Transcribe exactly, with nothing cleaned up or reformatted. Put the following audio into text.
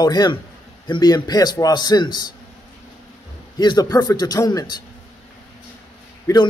Him, him being pierced for our sins. He is the perfect atonement. We don't